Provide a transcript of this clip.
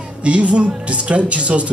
He even described Jesus to